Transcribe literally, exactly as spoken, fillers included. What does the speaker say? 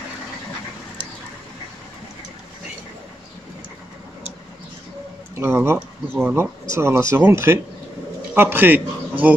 Voilà, voilà, ça là c'est rentré. Après, vous